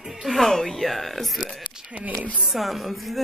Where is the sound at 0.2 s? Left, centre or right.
Centre.